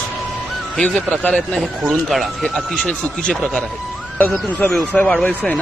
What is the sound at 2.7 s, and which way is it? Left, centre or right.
Speech, centre.